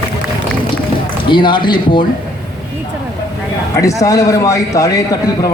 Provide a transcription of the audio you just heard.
ഈ നാട്ടിലിപ്പോൾ അടിസ്ഥാനപരമായി താഴെത്തട്ടിൽ.